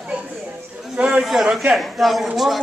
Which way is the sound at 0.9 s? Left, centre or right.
Centre.